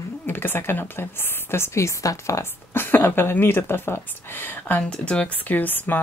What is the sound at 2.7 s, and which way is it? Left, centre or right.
A woman's voice, left.